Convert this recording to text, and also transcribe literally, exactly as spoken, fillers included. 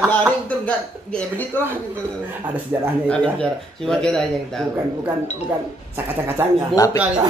Lari itu enggak, ya begitulah gitu. Ada sejarahnya itu ya. Ada sejarah. Cuma kita aja yang tahu. Bukan bukan bukan sakacang-kacangnya. Bukan itu.